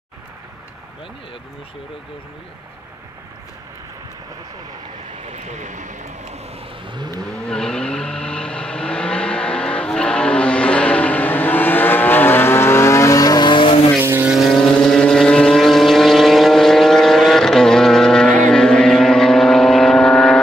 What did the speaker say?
Да не, я думаю, что РС должен уехать. Хорошо, да. Хорошо должен уехать.